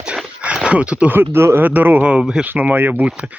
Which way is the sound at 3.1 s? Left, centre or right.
Centre.